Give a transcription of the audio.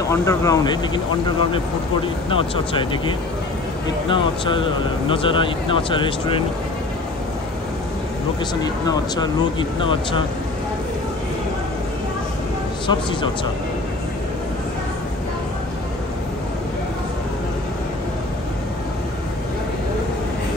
Underground है, लेकिन underground में फूड कोर्ट इतना अच्छा अच्छा है। देखिए इतना अच्छा नज़ारा, इतना अच्छा रेस्टोरेंट, लोकेशन इतना अच्छा, लोग इतना अच्छा, सब चीज़ अच्छा।